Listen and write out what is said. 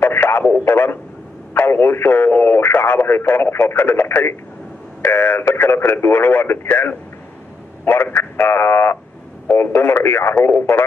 Dad shacaba u badan, hal qoys oo shacab ah iyo 10 qofood ka dhimatay, dad kaloo kala duwana waa dhinteen, marka oo dumar iyo caruur u badan.